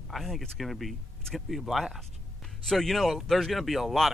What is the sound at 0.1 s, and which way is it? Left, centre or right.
Speech, centre.